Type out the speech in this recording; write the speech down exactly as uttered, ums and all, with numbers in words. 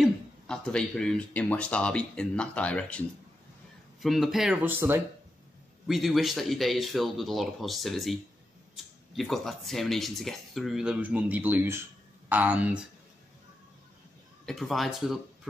At the Vapour Rooms in West Derby in that direction. From the pair of us today, we do wish that your day is filled with a lot of positivity. You've got that determination to get through those Monday blues, and it provides with a,